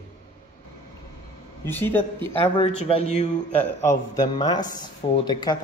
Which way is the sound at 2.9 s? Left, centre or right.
Centre.